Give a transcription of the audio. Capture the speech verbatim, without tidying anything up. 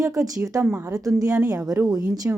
యొక్క జీవితం మారుతుంది అని ఎవరు ఊహించి.